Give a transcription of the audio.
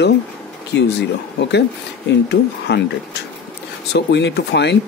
Q0, okay, into 100. So we need to find